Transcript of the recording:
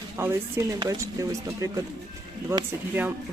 Але ціни, бачите, ось, наприклад, 20 грам.